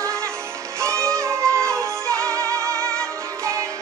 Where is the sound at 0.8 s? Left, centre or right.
Right.